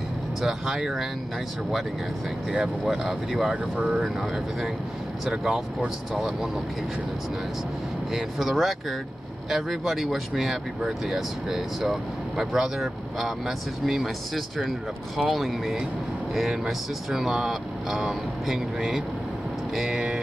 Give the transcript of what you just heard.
It's a higher end, nicer wedding, I think. They have a videographer and everything. It's at a golf course. It's all at one location. It's nice. And for the record, everybody wished me happy birthday yesterday. So my brother messaged me. My sister ended up calling me, and my sister-in-law pinged me. And